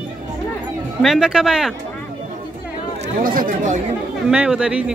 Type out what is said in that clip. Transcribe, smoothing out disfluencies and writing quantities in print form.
महेंद्र कब आया? थोड़ा सा देखो आएंगे। मैं उधर ही।